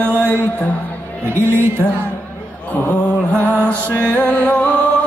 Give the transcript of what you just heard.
וראית וגילית כל השאלות.